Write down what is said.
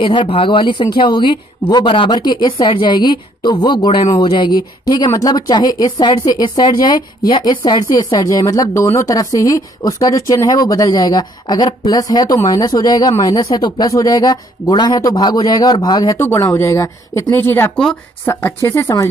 इधर भाग वाली संख्या होगी वो बराबर के इस साइड जाएगी तो वो गुणे में हो जाएगी, ठीक है। मतलब चाहे इस साइड से इस साइड जाए या इस साइड से इस साइड जाए, मतलब दोनों तरफ से ही उसका जो चिन्ह है वो बदल जाएगा। अगर प्लस है तो माइनस हो जाएगा, माइनस है तो प्लस हो जाएगा, गुणा है तो भाग हो जाएगा और भाग है तो गुणा हो जाएगा। इतनी चीज आपको अच्छे से समझ।